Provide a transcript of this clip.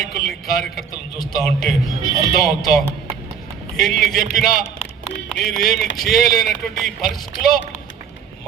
నాయకుల్ని, కార్యకర్తలను చూస్తూ ఉంటే అర్థం అవుతాం. ఎన్ని చెప్పినా మీరు ఏమి చేయలేనటువంటి ఈ పరిస్థితిలో.